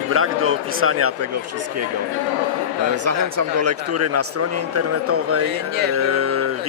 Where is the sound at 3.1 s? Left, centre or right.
Right.